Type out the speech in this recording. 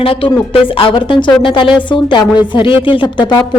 धरणातून नुकतेच आवर्तन सोडण्यात आले असून त्यामुळे झरी येथील धबधबा.